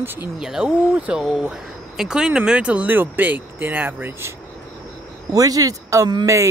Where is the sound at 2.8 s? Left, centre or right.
Right.